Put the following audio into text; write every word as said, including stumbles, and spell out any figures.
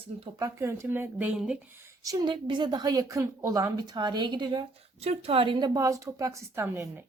Toprak yönetimine değindik. Şimdi bize daha yakın olan bir tarihe gideceğiz. Türk tarihinde bazı toprak sistemlerini